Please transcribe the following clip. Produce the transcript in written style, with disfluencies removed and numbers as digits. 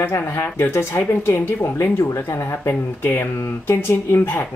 แล้วกันนะฮะเดี๋ยวจะใช้เป็นเกมที่ผมเล่นอยู่แล้วกันนะฮะเป็นเกม Genshin Impact.